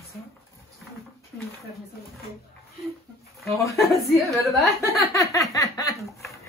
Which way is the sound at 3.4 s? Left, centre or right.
Centre.